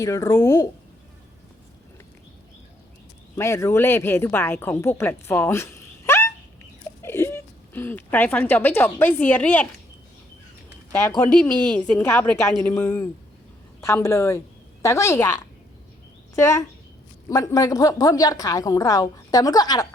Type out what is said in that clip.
รู้ ไม่รู้เล่ห์เพทุบายของพวกแพลตฟอร์ม ใครฟังจบไม่จบไม่เสียเรียส แต่คนที่มีสินค้าบริการอยู่ในมือ ทำไปเลย แต่ก็อีกอะ ใช่ไหม มันก็เพิ่มยอดขายของเรา แต่มันก็อาจ